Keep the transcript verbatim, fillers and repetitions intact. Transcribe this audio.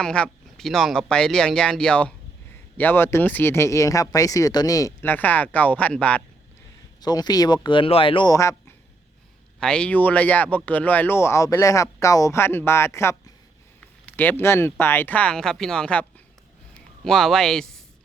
ครับ พี่น้องเอาไปเลี้ยงอย่างเดียว เดี๋ยวบ่ตึงสีดให้เองครับไปซื้อตัวนี้ราคาเก้าพันบาท ส่งฟรีบ่เกินร้อยโลครับ ไผอยู่ระยะบ่เกินร้อยโลเอาไปเลยครับเก้าพันบาทครับ เก็บเงินปลายทางครับพี่น้องครับ ว่าไว้